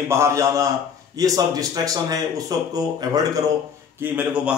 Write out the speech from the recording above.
बाहर जाना, ये सब डिस्ट्रैक्शन है, उस सबको अवॉइड करो कि मेरे को बाहर।